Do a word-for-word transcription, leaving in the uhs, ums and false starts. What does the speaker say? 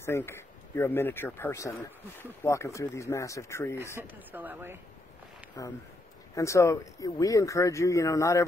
Think you're a miniature person walking through these massive trees. It does feel that way. Um, and so we encourage you, you know, not every